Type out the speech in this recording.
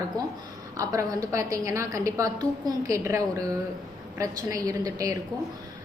இருக்கும். அப்புறம் வந்து பார்த்திங்கன்னா கண்டிப்பாக தூக்கம் கெடுற ஒரு பிரச்சனை இருந்துகிட்டே இருக்கும்.